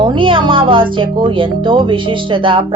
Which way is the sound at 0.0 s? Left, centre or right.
Right.